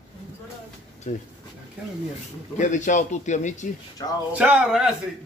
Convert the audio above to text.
Sì. La chiave mia. Chiedi ciao a tutti amici. Ciao. Ciao ragazzi.